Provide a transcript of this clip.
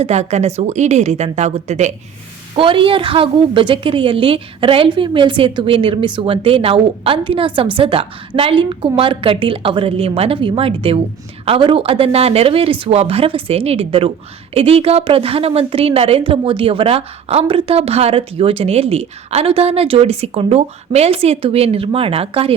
ಕನಸು ಈಡೇರಿದಂತಾಗುತ್ತದೆ. ಕೊರಿಯರ್ ಹಾಗೂ ಬಜಕೆರೆಯಲ್ಲಿ ರೈಲ್ವೆ ಮೇಲ್ಸೇತುವೆ ನಿರ್ಮಿಸುವಂತೆ ನಾವು ಅಂದಿನ ಸಂಸದ ನಳಿನ್ ಕುಮಾರ್ ಕಟೀಲ್ ಅವರಲ್ಲಿ ಮನವಿ ಮಾಡಿದೆವು. ಅವರು ಅದನ್ನು ನೆರವೇರಿಸುವ ಭರವಸೆ ನೀಡಿದ್ದರು. ಇದೀಗ ಪ್ರಧಾನಮಂತ್ರಿ ನರೇಂದ್ರ ಮೋದಿಯವರ ಅಮೃತ ಭಾರತ್ ಯೋಜನೆಯಲ್ಲಿ ಅನುದಾನ ಜೋಡಿಸಿಕೊಂಡು ಮೇಲ್ಸೇತುವೆ ನಿರ್ಮಾಣ ಕಾರ್ಯ.